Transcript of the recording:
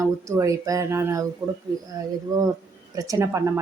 ஒத்துழைப்பேன். நான் அவர் கூட எதுவும் பிரச்சனை பண்ண.